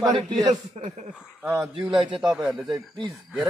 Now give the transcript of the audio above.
ज्यूलाई चाहिँ तपाईँहरूले चाहिँ प्लिज धेरै।